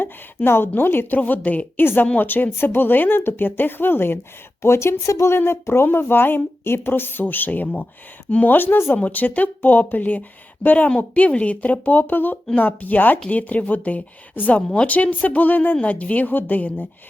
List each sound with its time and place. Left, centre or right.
0.0 s speech: left